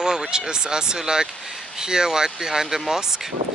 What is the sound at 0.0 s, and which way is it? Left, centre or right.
Speech, right.